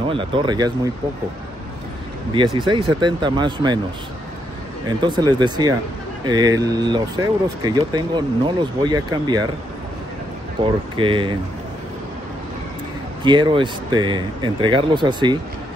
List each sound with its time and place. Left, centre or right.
0.1 s speech: centre
2.3 s speech: centre
5.0 s speech: centre
10.6 s speech: centre
13.2 s speech: centre